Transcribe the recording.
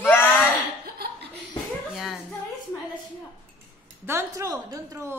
Yan. ترى يسمع الأشياء. Don't throw, don't throw.